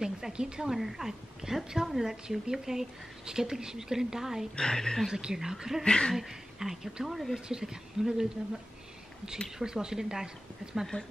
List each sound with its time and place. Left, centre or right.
0.0 s a woman's voice: centre
4.6 s a woman's voice: centre
5.1 s a woman's voice: centre
5.9 s a woman's voice: centre
6.1 s a woman's voice: centre
9.6 s a woman's voice: centre